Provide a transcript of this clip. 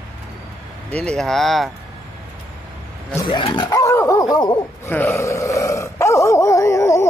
Dili ha.